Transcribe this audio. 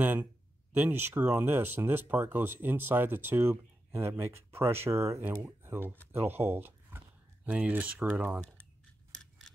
Then you screw on this, and this part goes inside the tube, and that makes pressure, and it'll hold. And then you just screw it on.